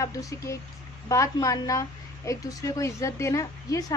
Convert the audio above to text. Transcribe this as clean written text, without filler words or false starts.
आप दूसरे की एक बात मानना, एक दूसरे को इज्जत देना, ये।